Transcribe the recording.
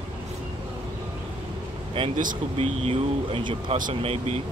And this could be you and your person maybe.